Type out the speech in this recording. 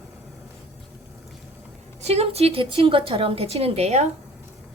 시금치 데친 것처럼 데치는데요.